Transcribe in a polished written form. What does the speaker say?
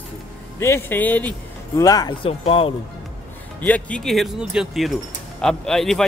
Deixa ele lá em São Paulo. E aqui, guerreiros, no dianteiro. Ele vai.